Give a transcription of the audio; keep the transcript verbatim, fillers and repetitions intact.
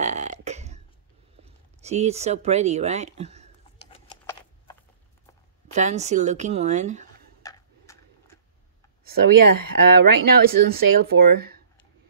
See, it's so pretty, right? Fancy looking one. So yeah, uh, right now it's on sale for.